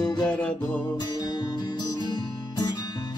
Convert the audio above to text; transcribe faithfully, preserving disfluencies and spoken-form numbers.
Городок.